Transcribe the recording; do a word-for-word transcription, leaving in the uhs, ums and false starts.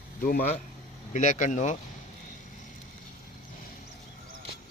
ಧೂಮ, ಬಿಳೆ ಕಣ್ಣು.